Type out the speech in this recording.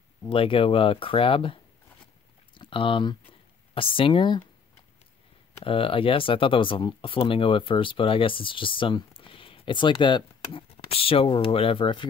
Lego crab. A singer, I guess. I thought that was a flamingo at first, but I guess it's just some... It's like that show or whatever. I forget.